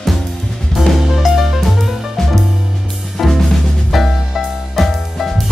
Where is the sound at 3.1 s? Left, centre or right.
Centre.